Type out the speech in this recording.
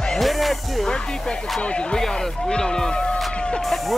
Woodhead 2. We're defensive coaches. We don't know.